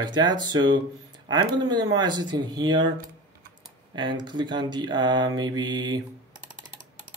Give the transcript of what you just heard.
Like that. So I'm going to minimize it in here and click on the maybe.